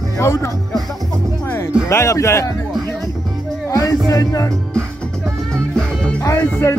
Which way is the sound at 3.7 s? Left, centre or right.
Left.